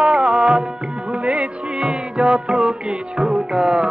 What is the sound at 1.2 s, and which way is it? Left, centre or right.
Music, right.